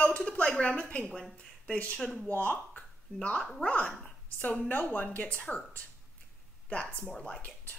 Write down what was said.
Go to the playground with Penguin, they should walk, not run, so no one gets hurt. That's more like it.